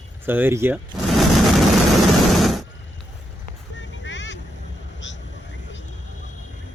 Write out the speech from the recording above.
സഹകരിക്കുക.